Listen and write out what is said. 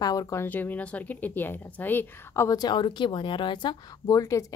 Power consume in a circuit यति आइरहेछ है। अब चाहिँ अरू के भनेर रहेछ? भोल्टेज।